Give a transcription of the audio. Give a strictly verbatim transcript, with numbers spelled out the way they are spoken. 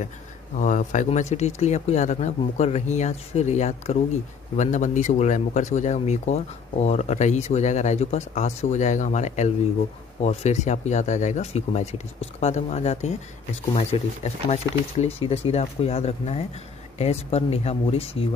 और फाइकोमाइसिटीज के लिए आपको याद रखना है मुकर रही याद फिर याद करोगी, बंदा बंदी से बोल रहा है, मुकर से हो जाएगा म्यूकोर और रही से हो जाएगा राइजोपस, आज से हो जाएगा हमारा एल्विगो और फिर से आपको याद आ जाएगा फ्यूकोमाइसिटीज। उसके बाद हम आ जाते हैं एस्कोमाइसिटीज। एस्कोमाइसिटीज के लिए सीधा सीधा आपको याद रखना है एस पर नेहा मोरी सी।